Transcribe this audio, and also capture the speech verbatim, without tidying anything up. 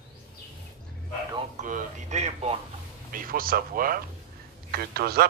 Donc euh, l'idée est bonne, mais il faut savoir que toza.